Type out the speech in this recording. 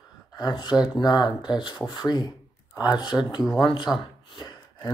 And said, no, that's for free. I said, do you want some? And